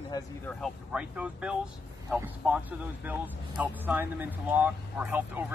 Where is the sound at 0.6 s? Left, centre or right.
Centre.